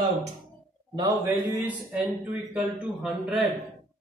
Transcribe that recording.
Out. Now value is N2 equal to 100.